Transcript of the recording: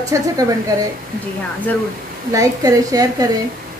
अच्छा अच्छा कमेंट करें। जी हाँ, ज़रूर। लाइक करें, शेयर करें।